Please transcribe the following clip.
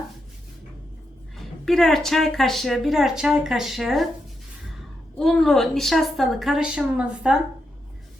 Birer çay kaşığı, birer çay kaşığı unlu nişastalı karışımımızdan.